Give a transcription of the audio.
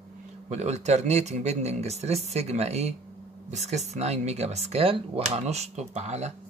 وال alternating bending stress sigma A ب 69 ميجا باسكال، وهنشطب على.